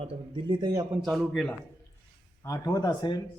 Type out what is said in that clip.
दिल्लीतही आपण चालू केला. आठवत असेल.